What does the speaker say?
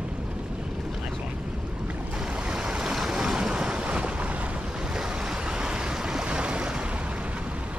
Nice one.